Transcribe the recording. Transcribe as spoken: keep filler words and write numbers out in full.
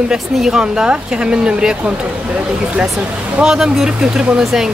Nömrəsini yığanda ki, həmin nömrəyə kontur belə deyək, yükləsin. O adam görüb götürüb ona zəng.